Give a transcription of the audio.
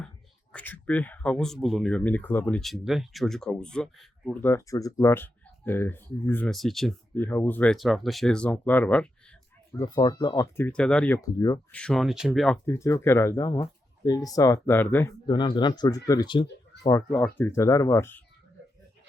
Küçük bir havuz bulunuyor mini club'ın içinde. Çocuk havuzu. Burada çocuklar yüzmesi için bir havuz ve etrafında şezlonglar var. Burada farklı aktiviteler yapılıyor. Şu an için bir aktivite yok herhalde ama belli saatlerde dönem dönem çocuklar için farklı aktiviteler var.